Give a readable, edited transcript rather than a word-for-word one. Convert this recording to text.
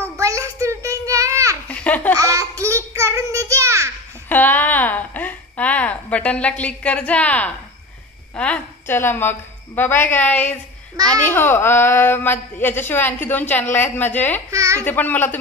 मोबाईलच तुटून जाणार. क्लिक करून देजा. हा, बटनला क्लिक कर जा. हा, चला मग, बाय गाईज. आणि हो, याच्याशिवाय आणखी दोन चॅनल आहेत माझे, तिथे पण मला तुम्ही.